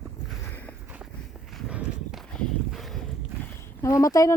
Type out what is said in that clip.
Namamatay na.